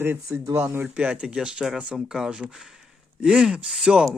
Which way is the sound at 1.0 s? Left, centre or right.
Centre.